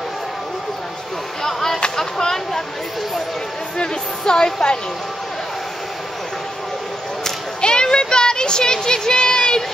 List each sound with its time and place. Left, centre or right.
1.4 s a sound: centre
3.7 s speech: left
7.6 s speech: left